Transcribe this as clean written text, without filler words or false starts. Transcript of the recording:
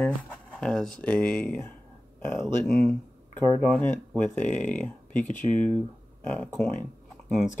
Has a Litten card on it with a Pikachu coin. And it's